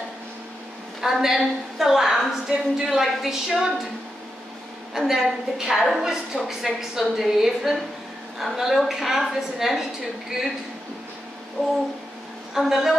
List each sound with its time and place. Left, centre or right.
1.0 s a woman's voice: centre
4.9 s a woman's voice: centre
12.5 s a woman's voice: centre